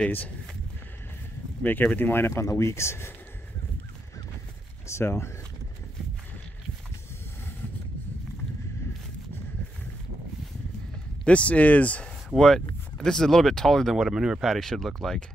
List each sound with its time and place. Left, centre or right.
1.6 s speech: left
2.2 s speech: left
4.8 s speech: left
11.2 s speech: left
12.4 s speech: centre
13.9 s speech: centre
14.5 s speech: centre